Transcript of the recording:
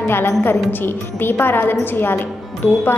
అలంకరించి దీపారాధన చేయాలి.